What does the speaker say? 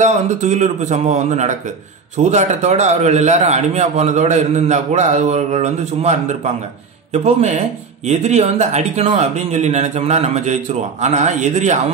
வந்து துயிலுறுப்பு சம்பவம் வந்து நடக்கு. சூதாட்டத்தோட அவர்கள் எல்லாரும் அடிமையா போனதோட இருந்திருந்தா கூட அவர்கள் வந்து சும்மா இருந்திருப்பாங்க. எப்பவுமே எதிரியை வந்து அடிக்கணும் அப்படின்னு சொல்லி நினைச்சோம்னா நம்ம ஜெயிச்சிருவோம். ஆனா எதிரியை